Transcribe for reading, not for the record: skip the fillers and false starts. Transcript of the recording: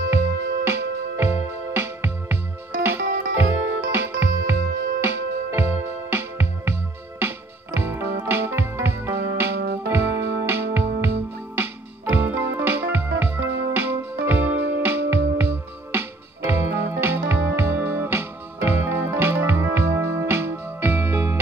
(no speech)